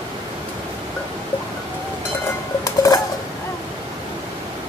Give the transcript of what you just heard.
(no speech)